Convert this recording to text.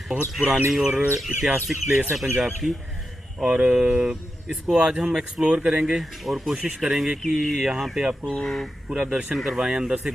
बहुत पुरानी और ऐतिहासिक प्लेस है पंजाब की, और इसको आज हम एक्सप्लोर करेंगे और कोशिश करेंगे कि यहाँ पे आपको पूरा दर्शन करवाएं अंदर से।